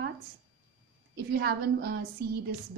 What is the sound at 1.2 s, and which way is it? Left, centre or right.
A woman's voice, right.